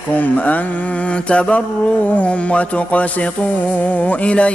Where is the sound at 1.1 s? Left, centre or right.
Left.